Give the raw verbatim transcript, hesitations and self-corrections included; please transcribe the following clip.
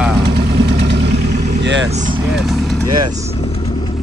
Yes, yes, yes.